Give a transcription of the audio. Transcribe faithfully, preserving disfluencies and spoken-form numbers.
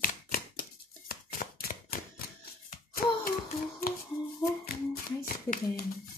Oh, oh, oh, oh, oh. Hai să vedem.